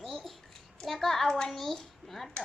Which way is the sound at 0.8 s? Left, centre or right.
Centre.